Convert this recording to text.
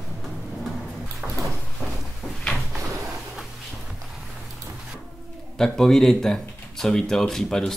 Tak povídejte, co víte o případu.